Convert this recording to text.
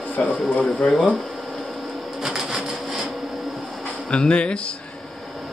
Felt like it welded very well. And this